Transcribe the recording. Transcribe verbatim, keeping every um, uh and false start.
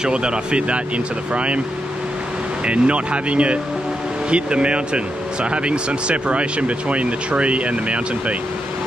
Sure that I fit that into the frame and not having it hit the mountain. So having some separation between the tree and the mountain peak.